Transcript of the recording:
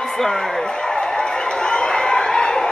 Sorry.